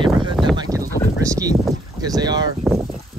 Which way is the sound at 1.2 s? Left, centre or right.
Centre.